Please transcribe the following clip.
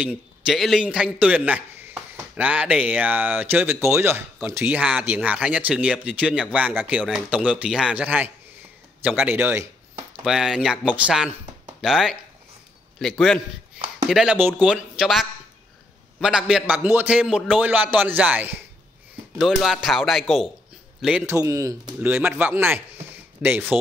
Chế Linh Thanh Tuyền này. Đó, để chơi với cối rồi. Còn Thúy Hà tiếng hát hay nhất sự nghiệp thì chuyên nhạc vàng cả kiểu này, tổng hợp Thúy Hà rất hay, dòng ca để đời. Và nhạc Mộc San đấy, Lệ Quyên. Thì đây là 4 cuốn cho bác. Và đặc biệt bác mua thêm một đôi loa toàn giải, đôi loa tháo đài cổ lên thùng lưới mắt võng này để phối.